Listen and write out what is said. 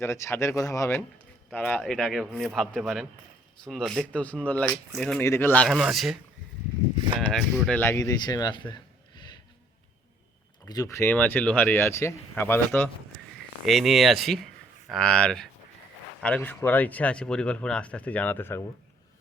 যারা ছাদের কথা ভাবেন তারা এটাকে নিয়ে ভাবতে পারেন। সুন্দর, দেখতেও সুন্দর লাগে। দেখুন এদিকে লাগানো আছে, হ্যাঁ পুরোটাই লাগিয়ে দিয়েছি আমি আস্তে। কিছু ফ্রেম আছে, লোহার এ আছে। আপাতত এই নিয়ে আছি, আর আরও কিছু করার ইচ্ছা আছে, পরিকল্পনা আস্তে আস্তে জানাতে থাকবো।